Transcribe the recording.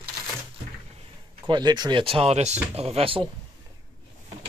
Quite literally a TARDIS of a vessel.